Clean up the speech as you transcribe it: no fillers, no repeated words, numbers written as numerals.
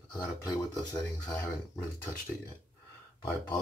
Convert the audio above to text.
I gotta play with the settings. I haven't really touched it yet. But I apologize.